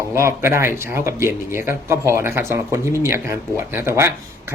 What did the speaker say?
2 รอบก็ได้เช้ากับเย็นอย่างเงี้ยก็พอนะครับสำหรับคนที่ไม่มีอาการปวดนะแต่ว่า